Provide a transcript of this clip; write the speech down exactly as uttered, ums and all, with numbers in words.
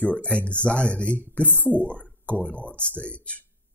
your anxiety before going on stage.